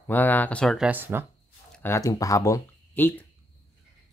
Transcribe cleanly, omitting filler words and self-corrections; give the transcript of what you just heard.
Mga kaswertres, no? Ang ating pahabol, 8.